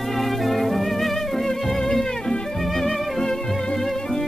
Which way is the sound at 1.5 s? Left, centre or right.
Centre.